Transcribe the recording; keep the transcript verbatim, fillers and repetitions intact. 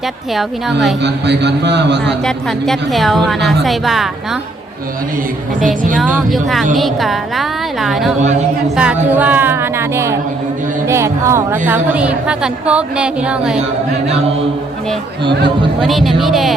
จัดแถวพี่น้องเอ้ย การไปการมาว่า อ่าจัดถันจัดแถวอาณาใส่บาทเนาะ เอออันนี้ อันเดพี่น้องอยู่ข้างนี่ก็หลายหลายเนาะก็ถือว่าอาณาแดดแดดออกแล้วก็พอดีพากันครบแน่พี่น้องเอ้ย ให้นั่ง นี่ เออเป็น วันนี้เนี่ยมีแดด